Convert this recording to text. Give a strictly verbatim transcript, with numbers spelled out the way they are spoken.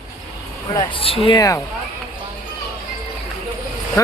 Siap.